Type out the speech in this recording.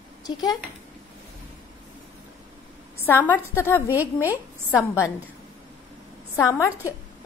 ठीक है। सामर्थ्य तथा वेग में संबंध। सामर्थ्य।